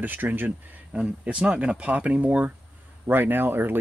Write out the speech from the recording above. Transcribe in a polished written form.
Astringent, and it's not going to pop anymore right now, or at